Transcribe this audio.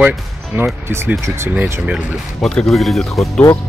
Но кислит чуть сильнее, чем я люблю. Вот как выглядит хот-дог.